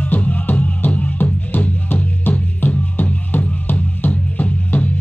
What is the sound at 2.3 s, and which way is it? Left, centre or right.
Music, left.